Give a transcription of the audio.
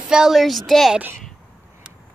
Feller's dead.